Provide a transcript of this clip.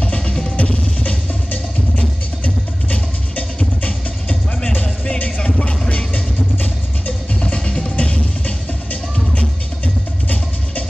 My man does babies on concrete.